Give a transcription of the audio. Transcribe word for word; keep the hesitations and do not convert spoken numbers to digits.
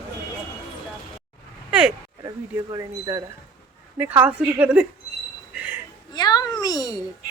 এই একটা ভিডিও করে নি, দাঁড়া, নে খাওয়া শুরু করে দে। ইয়াম্মি।